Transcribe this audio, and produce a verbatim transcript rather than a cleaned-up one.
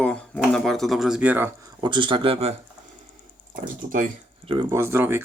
Ona bardzo dobrze zbiera, oczyszcza glebę. Także tutaj, żeby było zdrowie.